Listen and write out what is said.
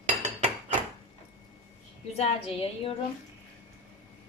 Güzelce yayıyorum.